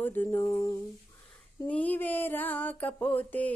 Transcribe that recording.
నీవే రాకపోతే.